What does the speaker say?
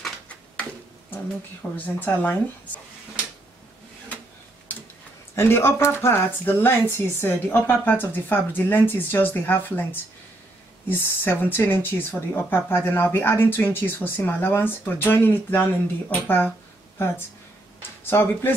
I'll make a horizontal line. And the upper part, the length is the upper part of the fabric, the length is just the half length. Is 17 inches for the upper part, and I'll be adding 2 inches for seam allowance for joining it down in the upper part. So I'll be placing